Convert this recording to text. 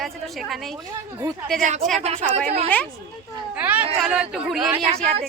আছে, তো সেখানেই ঘুরতে যাচ্ছে এখন সবাই মিলে। চলো একটু ঘুরিয়ে নিয়ে আসি আর।